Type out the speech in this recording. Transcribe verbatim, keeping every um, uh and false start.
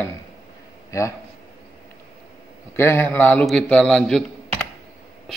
Ya. Oke, lalu kita lanjut.